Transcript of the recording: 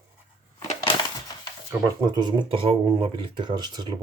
Kabartma tozu mutlaka unla birlikte karıştırılıp.